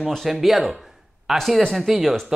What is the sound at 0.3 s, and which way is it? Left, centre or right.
A man's voice, centre.